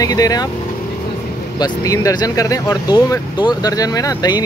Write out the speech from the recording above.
की दे रहे हैं आप? बस 3 दर्जन कर दें, और दो दर्जन में ना दही।